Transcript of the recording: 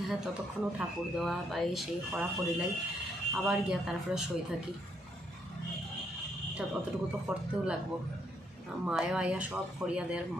হ্যাঁ, ততক্ষণও ঠাকুর দেওয়া বা এই সেই করা করিলাই, আবার গিয়া তারপরে শুয়ে থাকি। এটা অতটুকু তো করতেও লাগবো। মায়ও আইয়া সব করিয়া দেয়।